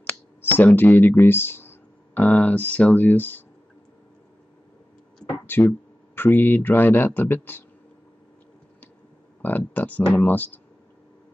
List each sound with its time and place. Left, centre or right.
0.5 s speech: left
5.5 s speech: left
9.4 s speech: left